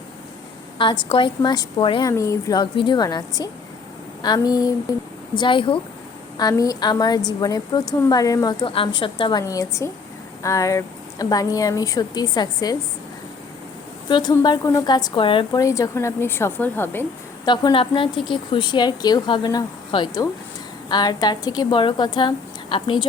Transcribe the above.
আজ কয়েক মাস পরে আমি ভ্লগ ভিডিও বানাচ্ছি। আমি যাই হোক, আমি আমার জীবনে প্রথমবারের মতো আমসত্ত্বা বানিয়েছি, আর বানিয়ে আমি সত্যিই সাকসেস। প্রথমবার কোনো কাজ করার পরেই যখন আপনি সফল হবেন, তখন আপনার থেকে খুশি আর কেউ হবে না হয়তো। আর তার থেকে বড় কথা, আপনি।